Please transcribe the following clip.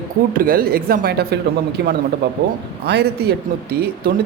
கூற்றுகள் exam point of view ரொம்ப முக்கியமானது மட்டும் பார்ப்போம். 1890.